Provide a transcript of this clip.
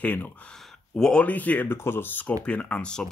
Kano. We're only here because of Scorpion and Sub.